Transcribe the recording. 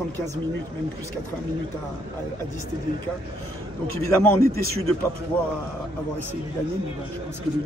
75 minutes, même plus 80 minutes à 10 TDIK. Donc évidemment, on est déçu de ne pas pouvoir avoir essayé de gagner, mais bon, je pense que le